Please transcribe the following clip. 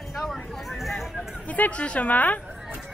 你在指什么？